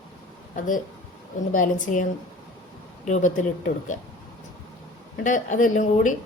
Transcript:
അത് ഒന്ന് ബാലൻസ് ചെയ്യാൻ രൂപത്തിൽ ഇട്ട് കൊടുക്കുക. എന്നിട്ട് അതെല്ലാം കൂടി.